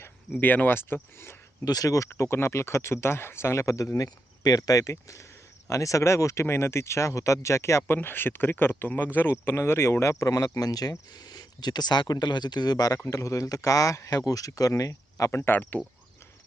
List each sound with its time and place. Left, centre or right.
0.0 s speech: left
1.6 s speech: left
3.9 s speech: left
13.1 s speech: left